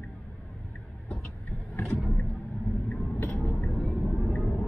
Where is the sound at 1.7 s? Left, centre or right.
Left.